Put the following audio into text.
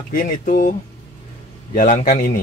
Itu jalankan ini.